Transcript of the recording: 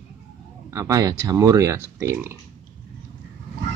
apa ya, jamur ya, seperti ini.